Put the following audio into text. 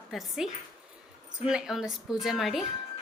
ತರಿಸಿ ಸುಮ್ಮನೆ ಒಂದಷ್ಟು ಪೂಜೆ ಮಾಡಿ.